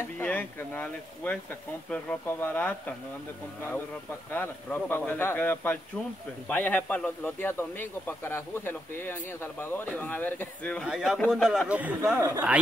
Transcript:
Bien, que nada le cuesta, compre ropa barata, no ande comprando ropa cara. Ropa que le queda para el chumpe. Váyase para los días domingos, para Cara Sucia, los que viven aquí en El Salvador, y van a ver que... Sí, ahí abunda la ropa usada.